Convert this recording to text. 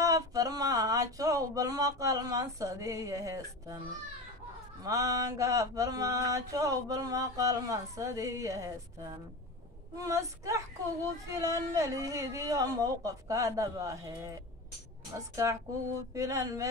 Farmaajow, bal maqal maansadiyo heestan. Maanga Farmaajow, bal maqal maansadiyo heestan. Maskax kugu filan melihidiyo mowqafka dhabahe, maskax kugu filan.